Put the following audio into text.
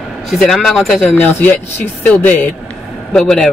She said, I'm not going to touch nothing else yet. She still did, but whatever.